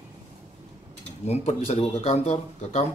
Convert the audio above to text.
Ngumpet bisa dibawa ke kantor, ke kampus.